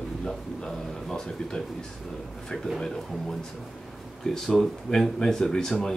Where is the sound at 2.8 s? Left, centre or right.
Centre.